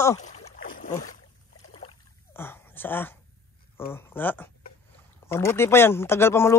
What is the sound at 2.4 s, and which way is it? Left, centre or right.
Speech, centre.